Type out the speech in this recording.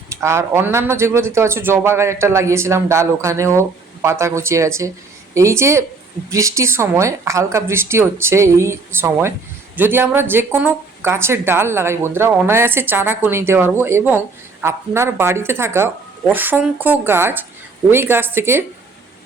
আর অন্যান্য যেগুলো দেখতে পাচ্ছ, জবা গাছ একটা লাগিয়েছিলাম, ডাল ওখানেও পাতা কুচিয়ে গেছে। এই যে বৃষ্টির সময় হালকা বৃষ্টি হচ্ছে, এই সময় যদি আমরা যে কোনো গাছের ডাল লাগাই বন্ধুরা, অনায়াসে চারা করে নিতে পারবো এবং আপনার বাড়িতে থাকা অসংখ্য গাছ ওই গাছ থেকে।